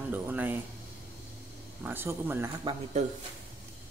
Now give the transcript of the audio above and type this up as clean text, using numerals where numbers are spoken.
Độ này mã số của mình là H34.